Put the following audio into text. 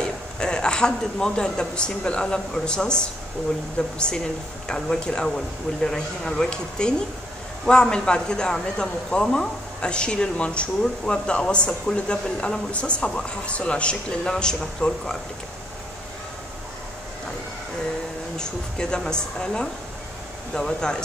أحدد موضع الدبوسين بالقلم الرصاص، والدبوسين اللي على الوجه الأول واللي رايحين على الوجه التاني، واعمل بعد كده أعمدة مقامه، اشيل المنشور وابدا أوصل كل ده بالقلم الرصاص، هحصل على الشكل اللي أنا شرحته لكم قبل كده. طيب نشوف كده مسألة. ده وضع.